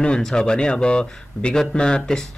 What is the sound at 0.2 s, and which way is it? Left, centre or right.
Speech, centre.